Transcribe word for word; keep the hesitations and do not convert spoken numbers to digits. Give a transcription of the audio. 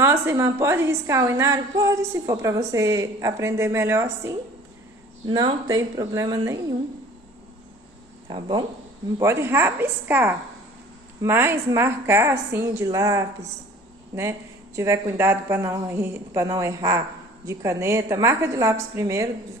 Nossa, irmã, pode riscar o hinário? Pode, se for pra você aprender melhor assim. Não tem problema nenhum, tá bom? Não pode rabiscar, mas marcar assim de lápis, né? Tiver cuidado pra não, pra não errar de caneta, marca de lápis primeiro.